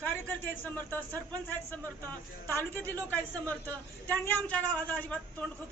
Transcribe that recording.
कार्यकर्ते आहेत समर्थ, सरपंच आहेत समर्थ, तालुक्यातले लोक आहेत समर्थ. त्यांनी आमच्या गावाचं अजिबात तोंड खूप.